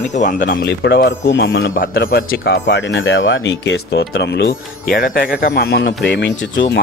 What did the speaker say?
వందనములు. ఇప్పటి వరకు మమ్మల్ని భద్రపరిచి కాపాడిన దేవా నీకే స్తోత్రములు. ఎడతెగక మమ్మల్ని ప్రేమించుచు.